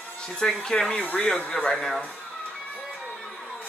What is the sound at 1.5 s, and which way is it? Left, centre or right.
Speech, centre.